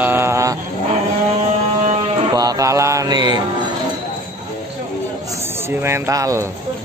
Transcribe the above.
Bakalan nih simental.